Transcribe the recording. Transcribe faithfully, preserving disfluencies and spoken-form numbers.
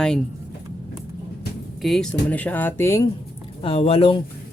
Okay, so muna siya ating uh, walong.